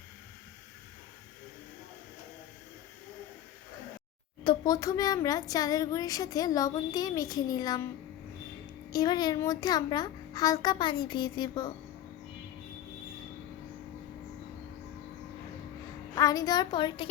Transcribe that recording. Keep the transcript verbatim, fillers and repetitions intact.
তো প্রথমে আমরা চালের গুঁড়ির সাথে লবণ দিয়ে মেখে নিলাম। এবার এর মধ্যে আমরা হালকা পানি দিয়ে দেব। পানি দেওয়ার পর এটাকে